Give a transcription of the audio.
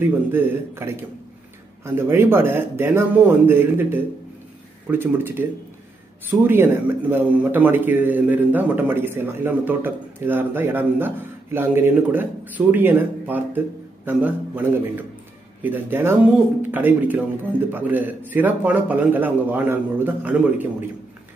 வந்து கிடைக்கும். அந்த வழிபாடை தினமும் வந்து இருந்துட்டு குளிச்சு முடிச்சுட்டு சூரியனை நம்ம மொட்டை மாடிக்கு இருந்தால் மொட்டை மாடிக்கு செய்யலாம், இல்லை நம்ம தோட்டம் இதாக இருந்தால் இடம் இருந்தால் இல்லை அங்கே நின்று கூட சூரியனை பார்த்து நம்ம வணங்க வேண்டும். இதை தினமும் கடைபிடிக்கிறவங்க வந்து ஒரு சிறப்பான பலன்களை அவங்க வாழ்நாள் முழுவதும் அனுபவிக்க முடியும்.